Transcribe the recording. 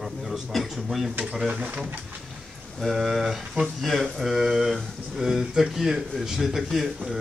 Ярославовичем, моїм попередником. Тут є ще й такі.